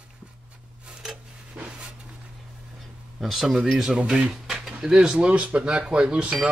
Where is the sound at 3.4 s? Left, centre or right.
Centre.